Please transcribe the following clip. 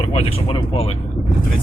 Вадик, щоб вони впали.